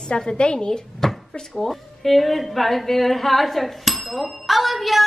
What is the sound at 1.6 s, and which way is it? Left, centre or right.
A woman's voice, centre.